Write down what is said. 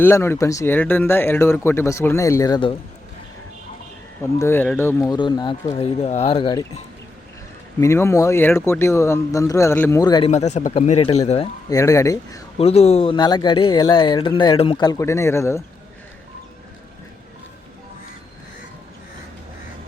ಎಲ್ಲ ನೋಡಿ ಫ್ರೆಂಡ್ಸ್, 2ರಿಂದ 2.5 ಕೋಟಿ ಬಸ್ಗಳನ್ನೇ ಇಲ್ಲಿರೋದು. 1, 2, 3, 4, 5, 6 ಗಾಡಿ. ಮಿನಿಮಮ್ 2 ಕೋಟಿ ಅಂತಂದರೂ ಅದರಲ್ಲಿ 3 ಗಾಡಿ ಮಾತ್ರ ಸ್ವಲ್ಪ ಕಮ್ಮಿ ರೇಟಲ್ಲಿದ್ದಾವೆ. 2 ಗಾಡಿ ಉಳಿದು 4 ಗಾಡಿ ಎಲ್ಲ 2ರಿಂದ 2.75 ಕೋಟಿನೇ ಇರೋದು.